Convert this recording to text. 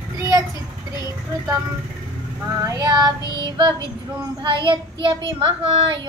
चित्रीकृतं मायावीव विजृम्भयत्यपि.